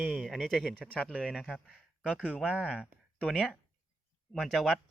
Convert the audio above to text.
นี่อันนี้จะเห็นชัดๆเลยนะครับ ก็คือว่าตัวเนี้ย มันจะวัด